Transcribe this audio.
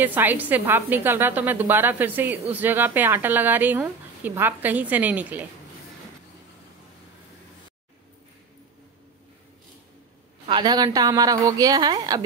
ये साइड से भाप निकल रहा तो मैं दोबारा फिर से उस जगह पे आटा लगा रही हूँ कि भाप कहीं से नहीं निकले। आधा घंटा हमारा हो गया है। अब।